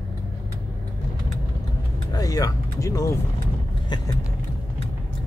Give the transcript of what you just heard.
Aí, ó, de novo.